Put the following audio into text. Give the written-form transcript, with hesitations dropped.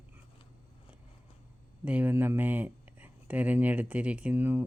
ദൈവം നമ്മെ തിരഞ്ഞെടുത്തിരിക്കുന്നു.